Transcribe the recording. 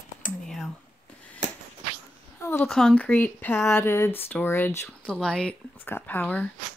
Anyhow, a little concrete padded storage with the light. It's got power.